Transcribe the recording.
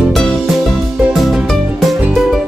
(no speech)